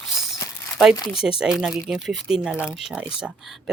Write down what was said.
5 pieces ay nagiging 15 na lang siya isa.